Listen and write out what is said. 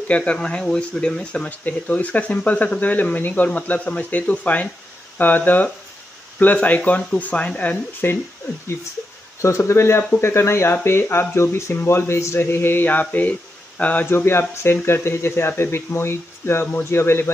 क्या करना है वो इस वीडियो में समझते हैं। तो इसका सिंपल सा सबसे पहले मीनिंग और मतलब समझते हैं। तो find the plus icon to find and send gifts. So सबसे पहले आपको क्या करना है, यहाँ पे आप जो भी सिंबल भेज रहे हैं, यहाँ पे जो भी आप सेंड करते हैं, जैसे यहाँ पे बिटमोजी मोजी अवेलेबल।